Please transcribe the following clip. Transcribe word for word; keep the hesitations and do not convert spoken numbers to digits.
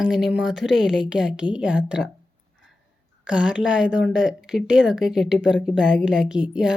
അങ്ങനെ മധുരയിലേക്കാക്കി യാത്ര. കാറിലായതുകൊണ്ട് കിട്ടിയതൊക്കെ കെട്ടിപ്പെറുക്കി ബാഗിലാക്കി.